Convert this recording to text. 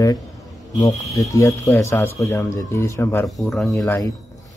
मुक़द्दसियत को एहसास को जन्म देती है, जिसमें भरपूर रंग इलाही।